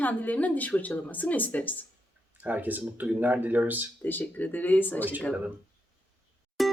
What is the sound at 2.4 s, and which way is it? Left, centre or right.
Speech, right.